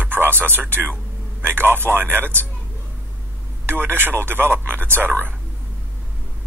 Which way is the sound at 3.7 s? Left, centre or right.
Right.